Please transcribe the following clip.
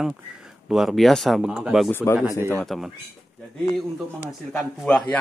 Luar biasa, bagus-bagus nih teman-teman. Jadi untuk menghasilkan buah yang